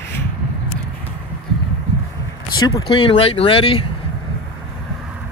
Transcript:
Super clean, right and ready.